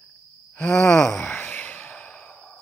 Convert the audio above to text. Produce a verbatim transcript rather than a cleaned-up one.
Ah.